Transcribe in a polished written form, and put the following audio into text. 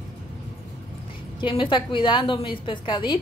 ¿Quién me está cuidando mis pescaditos?